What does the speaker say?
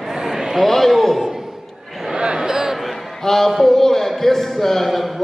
How are you all? Good. For all our guests that have